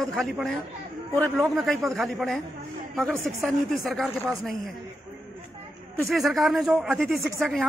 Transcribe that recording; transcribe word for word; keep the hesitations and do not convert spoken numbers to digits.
पद खाली पड़े हैं, पूरे ब्लॉक में कई पद खाली पड़े हैं, मगर शिक्षा नीति सरकार के पास नहीं है। पिछली सरकार ने जो अतिथि शिक्षक यहाँ।